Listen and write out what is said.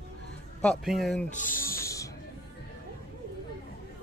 Pop pins.